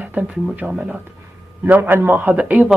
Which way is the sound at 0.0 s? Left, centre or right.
Centre.